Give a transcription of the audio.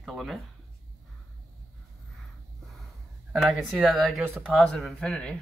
The limit. And I can see that that goes to positive infinity.